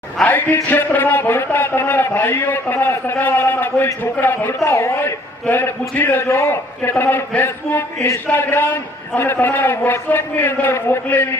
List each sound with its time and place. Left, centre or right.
0.3 s speech: left